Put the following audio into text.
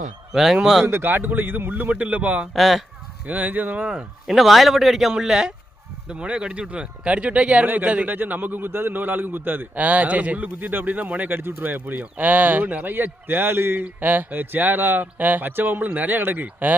விளங்குமா? இந்த காட்டுக்குள்ள இது முள்ளு மட்டும் இல்லப்பா. என்ன நினைச்சா? என்ன வாயில போட்டு கடிக்க முள்ள? இந்த முனையை கடிச்சு விட்டுருவேன். கடிச்சு விட்டாக்கி யாருக்கும் குத்தாது. கடிச்சு விட்டாச்சும் நமக்கும் குத்தாது, இன்னொரு ஆளுக்கும் குத்தாது. சரி சரி. முள்ளு குத்திட்டு அப்படின்னா முனையை கடிச்சு விட்டுருவேன் எப்படியும். இது நிறைய தேளு, சேரா, பச்சை பாம்புல நிறைய கிடக்கு.